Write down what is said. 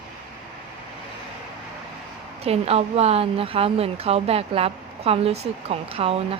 Ten of Wands นะคะ เหมือนเขาแบกรับความรู้สึกของเขานะ